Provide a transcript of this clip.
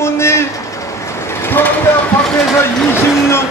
서울대 아파트에서 20년.